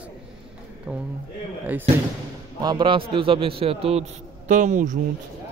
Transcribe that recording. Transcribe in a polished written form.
Então é isso aí. Um abraço, Deus abençoe a todos. Tamo junto.